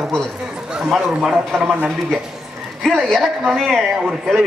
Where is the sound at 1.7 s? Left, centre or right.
Right.